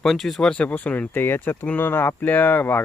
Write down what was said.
25 वर्षापासून आहे. ते याच्यातून आपल्या भागात.